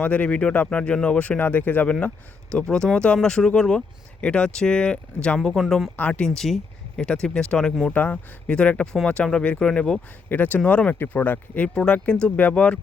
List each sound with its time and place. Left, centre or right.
0.0 s speech: left; by 5.9 s centre
6.0 s speech: centre
10.2 s speech: left